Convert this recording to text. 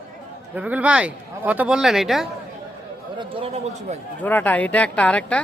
রফিকুল ভাই, কত বললেন এটা? ওটা জোড়াটা বলছি ভাই। জোড়াটা, এটা একটা আরেকটা।